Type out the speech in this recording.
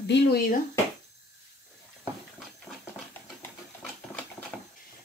Diluido.